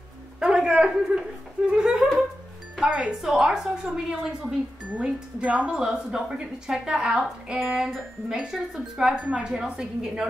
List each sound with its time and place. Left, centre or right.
0.4 s a sound: centre
1.7 s music: centre
3.1 s a woman's voice: centre